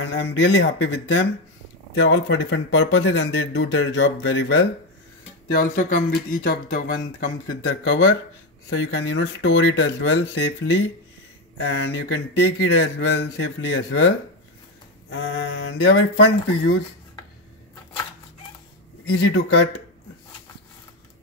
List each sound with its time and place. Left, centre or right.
0.0 s speech: left
5.5 s speech: left
19.0 s speech: left